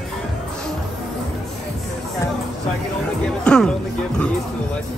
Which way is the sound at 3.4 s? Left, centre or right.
Centre.